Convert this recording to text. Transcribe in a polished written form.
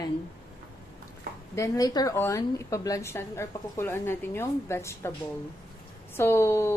Then later on, ipablanch natin or pakukuluan natin yung vegetable. So,